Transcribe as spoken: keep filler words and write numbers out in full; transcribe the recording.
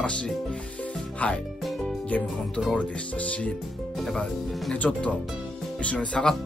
らしい、はい、ゲームコントロールでしたし、やっぱね、ちょっと後ろに下がっ